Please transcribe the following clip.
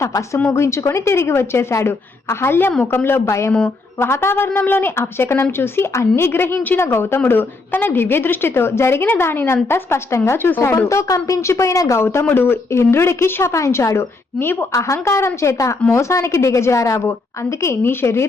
తపస్సు ముగించుకొని తిరిగి వచ్చేశాడు. అహల్య ముఖంలో భయము, వాతావరణంలోని అపశకనం చూసి అన్నీ గ్రహించిన గౌతముడు తన దివ్య దృష్టితో జరిగిన దానినంతా స్పష్టంగా చూశాడు. కోపంతో కంపించిపోయిన గౌతముడు ఇంద్రుడికి శపించాడు. నీవు అహంకారం చేత మోసానికి దిగజారావు, అందుకే నీ శరీరం